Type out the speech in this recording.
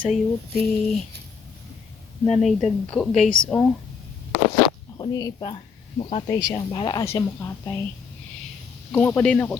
Sayote. Nanay dagko, guys, oh. Ako ni ipa mukatay siya. Bahala siya mukatay. Kung pa din ako.